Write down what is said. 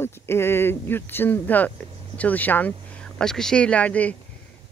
Yurt dışında çalışan, başka şehirlerde.